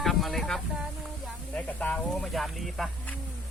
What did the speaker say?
ครับมาเลยครับ ได้กระตาโอ้มายามลีปะ